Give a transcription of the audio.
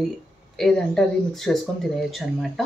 ఏదంటే అది మిక్స్ చేసుకొని తినేయచ్చు అనమాట.